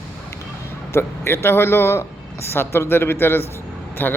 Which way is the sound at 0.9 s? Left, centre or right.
Left.